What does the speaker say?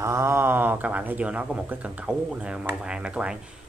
Đó, các bạn thấy chưa, nó có một cái cần cẩu này màu vàng nè các bạn.